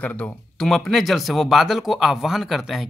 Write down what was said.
कर दो। तुम अपने जल से वो बादल को आह्वान करते हैं।